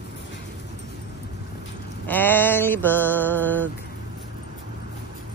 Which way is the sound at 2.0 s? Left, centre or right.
Centre.